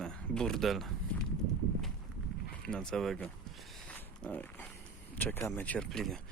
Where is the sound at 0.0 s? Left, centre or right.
Centre.